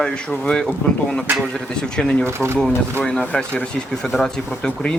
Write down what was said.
Що ви обґрунтовано підозрюєтеся у вчиненні виправдовування збройної агресії Російської Федерації проти України.